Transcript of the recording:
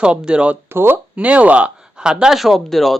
শব্দের অর্থ নেওয়া, হাদা শব্দের অর্থ।